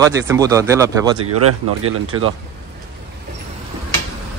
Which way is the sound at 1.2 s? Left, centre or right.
Right.